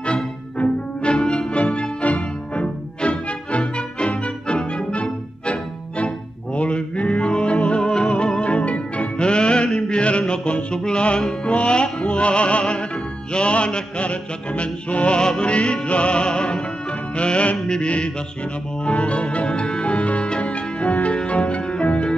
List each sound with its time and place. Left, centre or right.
0.0 s music: left